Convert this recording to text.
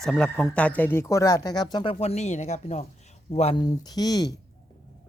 สำหรับของตาใจดีโคราชนะครับสำหรับวันนี้นะครับพี่น้องวันที่